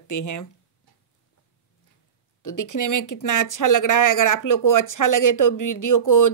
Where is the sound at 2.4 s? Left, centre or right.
Left.